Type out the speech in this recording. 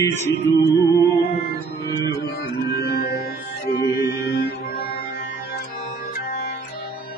Dici tu.